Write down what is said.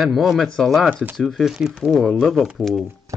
And Mohamed Salah to 254, Liverpool.